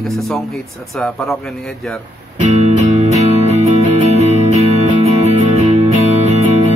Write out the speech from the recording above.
Sa Song Hits at sa Parokya ni Edgar.